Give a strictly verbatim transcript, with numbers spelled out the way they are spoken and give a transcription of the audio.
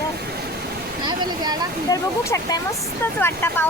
तर बघू शकताय, मस्तच वाटता पाव.